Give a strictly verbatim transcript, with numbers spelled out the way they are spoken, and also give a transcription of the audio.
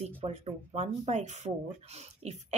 Equal to one by four if.